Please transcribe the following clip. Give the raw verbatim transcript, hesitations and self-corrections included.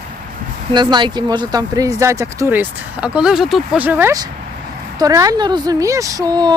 Не знаю, які може там приїздять як турист. А коли вже тут поживеш, то реально розумієш, що.